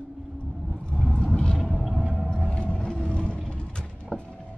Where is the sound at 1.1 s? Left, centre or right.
Left.